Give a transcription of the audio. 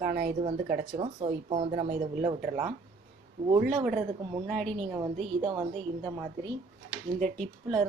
இது வந்து கிடச்சிரும். ஸோ இப்போ வந்து நம்ம இதை உள்ளே விட்டுறலாம். உள்ளே விடுறதுக்கு முன்னாடி நீங்கள் வந்து இதை வந்து இந்த மாதிரி இந்த டிப்பில்.